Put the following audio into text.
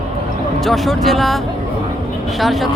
যশোর জেলা সারসাথী।